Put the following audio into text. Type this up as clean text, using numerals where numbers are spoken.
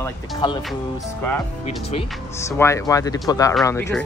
Like the colorful scarf with the tree. So why did he put that around the tree?